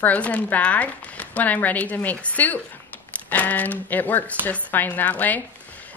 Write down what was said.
Frozen bag when I'm ready to make soup, and it works just fine that way.